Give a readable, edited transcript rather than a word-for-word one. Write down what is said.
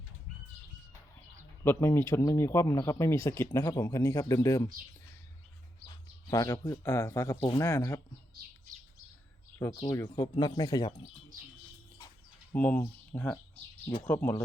รถไม่มีชนไม่มีคว่ำนะครับ ไม่มีสะกิดนะครับ ผมคันนี้ครับเดิมๆฝากระโปรงหน้านะครับ โลโก้อยู่ครบน็อตไม่ขยับ มุมนะฮะอยู่ครบหมดเลย